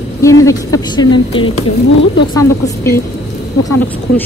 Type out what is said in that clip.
20 dakika pişirmem gerekiyor. Bu 99 p. 99 kuruş.